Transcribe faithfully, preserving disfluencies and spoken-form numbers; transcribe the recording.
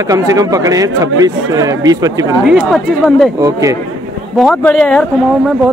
कम से कम पकड़े हैं छब्बीस, बीस पच्चीस बंदे। बीस पच्चीस बंदे। ओके, बहुत बढ़िया यार, कुमाऊं में बहुत।